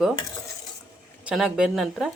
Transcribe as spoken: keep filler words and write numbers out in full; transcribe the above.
ಚೆನ್ನಾಗಿ ಬೆಂದ ನಂತರ.